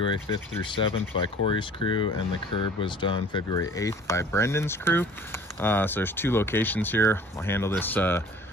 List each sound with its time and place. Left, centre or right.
0.0 s speech: centre